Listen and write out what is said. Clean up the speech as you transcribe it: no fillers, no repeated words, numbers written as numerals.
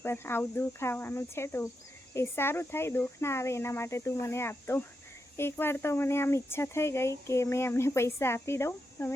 આવું દુઃખ આવવાનું છે તો એ સારું થાય, દુઃખ ના આવે એના માટે તું મને આપતો. એકવાર તો મને આમ ઈચ્છા થઈ ગઈ કે મેં એમને પૈસા આપી દઉં. તમે.